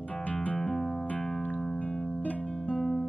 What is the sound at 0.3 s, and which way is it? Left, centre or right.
Music, left.